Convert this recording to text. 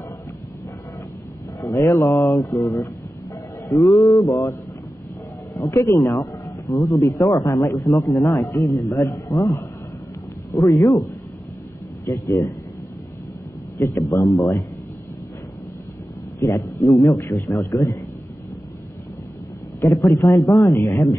Lay along, Clover. Sure, boss. No kicking now. Rose will be sore if I'm late with the milking tonight. Evening, Bud. Well, who are you? Just a bum boy. See, that new milk sure smells good. Got a pretty fine barn here, haven't